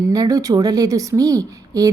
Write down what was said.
ఎన్నడూ చూడలేదు స్మీ.